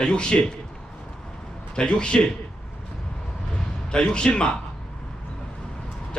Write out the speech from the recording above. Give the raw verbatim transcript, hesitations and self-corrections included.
육십. 자, 육십. 자, 육십만. 자,